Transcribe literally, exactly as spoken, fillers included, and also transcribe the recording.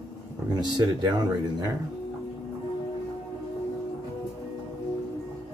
We're gonna sit it down right in there.